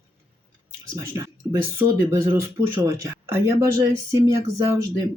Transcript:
Смачно. Без соди, без розпушувача. А я бажаю всім, як завжди,